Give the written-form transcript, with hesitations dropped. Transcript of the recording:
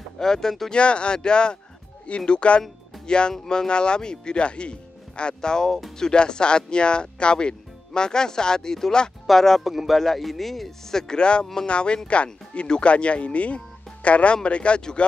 Tentunya ada indukan yang mengalami birahi atau sudah saatnya kawin. Maka saat itulah para penggembala ini segera mengawinkan indukannya ini karena mereka juga